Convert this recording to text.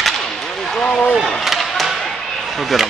It's all over. Go get him.